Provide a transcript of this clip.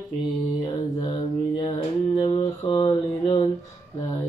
في عذاب جهنم خالدون. لا.